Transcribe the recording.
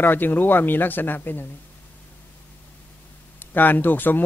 เราจึงรู้ว่ามีลักษณะเป็นอย่างนี้ การถูกสม